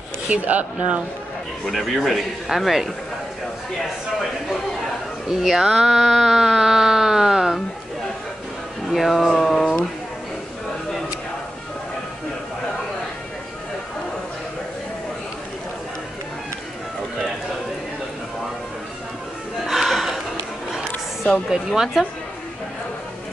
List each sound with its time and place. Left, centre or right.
0.3 s speech: right
1.7 s speech: centre
5.3 s a sound: centre
8.8 s speech: centre
19.6 s a sound: centre
21.5 s a woman's voice: centre